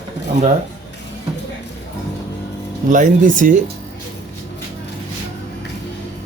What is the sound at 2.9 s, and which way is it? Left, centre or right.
Speech, right.